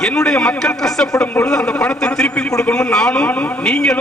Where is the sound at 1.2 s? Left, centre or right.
Left.